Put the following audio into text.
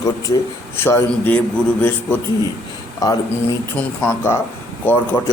করছে স্বয়ং দেবগুরু বৃহস্পতি। আর মিথুন ফাঁকা, কর্কটে।